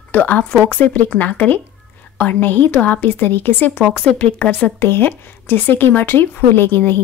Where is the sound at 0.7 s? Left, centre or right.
Left.